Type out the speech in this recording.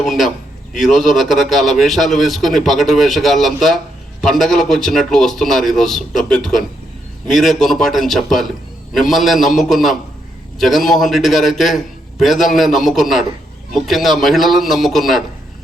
ఉండాం. ఈరోజు రకరకాల వేషాలు వేసుకుని పగటి వేషగాళ్ళంతా పండగలకు వచ్చినట్లు వస్తున్నారు. ఈరోజు డబ్బెత్తుకొని మీరే గుణపాఠం చెప్పాలి. మిమ్మల్నే నమ్ముకున్నాం. జగన్మోహన్ రెడ్డి గారు అయితే పేదలనే నమ్ముకున్నాడు, ముఖ్యంగా మహిళలను నమ్ముకున్నాడు.